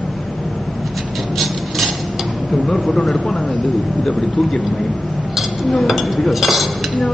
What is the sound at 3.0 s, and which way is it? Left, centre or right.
Speech, centre.